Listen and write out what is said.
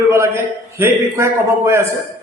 কৰিব লাগে, সেই বিষয়ে ক'ব গৈ আছোঁ।